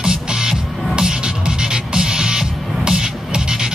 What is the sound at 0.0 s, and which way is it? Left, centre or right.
Music, centre.